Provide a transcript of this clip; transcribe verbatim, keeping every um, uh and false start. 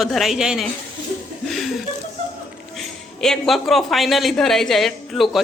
ધરાઈ જાય ને, એક બકરો ફાઇનલી ધરાઈ જાય એટલું.